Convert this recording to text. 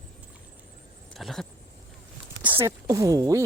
เอาแล้วครับ เสร็จ โอ้โห